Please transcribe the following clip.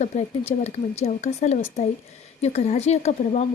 ప్రయత్నించే వారికి మంచి అవకాశాలు వస్తాయి. ఈ యొక్క రాజు యొక్క ప్రభావం.